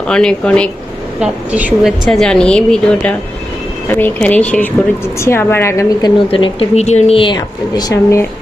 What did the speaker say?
অনেক অনেক রাত্রি শুভেচ্ছা জানিয়ে ভিডিওটা আমি এখানেই শেষ করে দিচ্ছি। আবার আগামীকাল নতুন একটা ভিডিও নিয়ে আপনাদের সামনে।